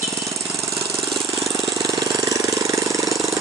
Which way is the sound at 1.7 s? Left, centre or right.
Right.